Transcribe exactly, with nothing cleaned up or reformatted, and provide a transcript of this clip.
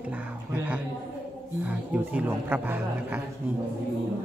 ลาวนะคะ อยู่ที่หลวงพระบางนะคะนี่